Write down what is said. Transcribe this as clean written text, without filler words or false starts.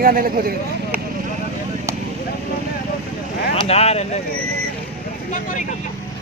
अंधार।